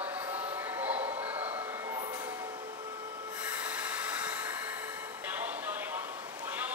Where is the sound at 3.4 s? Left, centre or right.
Centre.